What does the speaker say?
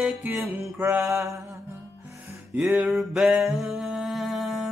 Him cry. You're a bad.